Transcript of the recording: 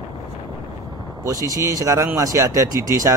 Posisi sekarang masih ada di Desa